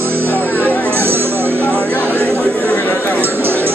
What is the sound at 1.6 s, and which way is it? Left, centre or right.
Chatter, left.